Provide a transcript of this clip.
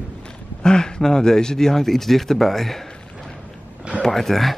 Ah, nou, deze die hangt iets dichterbij. Apart, hè?